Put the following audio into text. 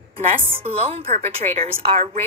Lone perpetrators are rare.